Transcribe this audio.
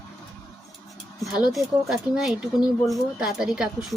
ভালো থেকো কাকিমা, এইটুকুনি বলবো। তাড়াতাড়ি কাকু।